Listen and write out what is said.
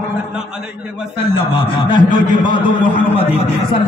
अलैहि वसल्लम नहनु इबादु मुहम्मदिन।